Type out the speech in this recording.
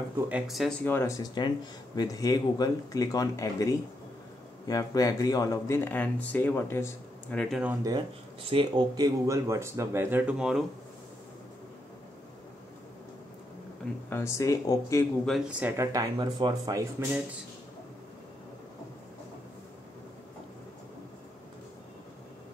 To access your assistant with Hey Google, click on agree. You have to agree all of them and say what is written on there. Say OK Google, what's the weather tomorrow? Say OK Google, set a timer for 5 minutes.